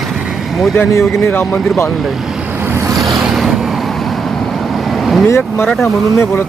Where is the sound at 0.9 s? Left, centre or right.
Left.